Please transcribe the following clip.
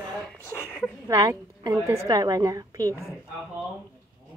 Like and subscribe right now. Peace.